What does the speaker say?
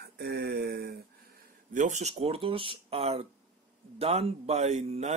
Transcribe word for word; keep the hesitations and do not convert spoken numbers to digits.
Uh, the officers' quarters are done by